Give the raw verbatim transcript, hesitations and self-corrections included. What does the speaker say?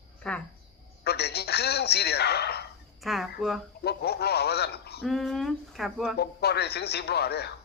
ค่ะ รถแดงครึ่งสีแดงเนาะ ค่ะปู่ รถหกล้อว่าซั่น อืมค่ะปู่ บ่บ่ได้ถึงสิบล้อเด้